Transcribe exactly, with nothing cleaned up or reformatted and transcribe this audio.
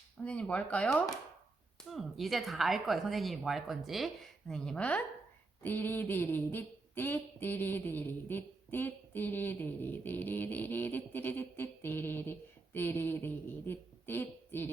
선생님 뭐 할까요? 음, 이제 다 알 거예요. 선생님이 뭐 할 건지. 선생님은 띠리디리디띠 띠리디리디띠 띠리디리디리디리디 띠리디띠 띠리디 띠리디리디띠.